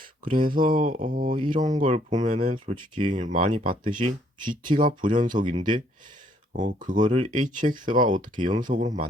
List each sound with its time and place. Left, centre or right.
0.3 s speech: right
8.4 s speech: centre
8.6 s speech: right